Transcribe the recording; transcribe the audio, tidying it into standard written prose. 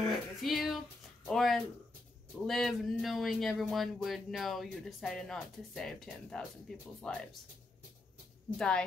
It was you, or live knowing everyone would know you decided not to save 10,000 people's lives? Die.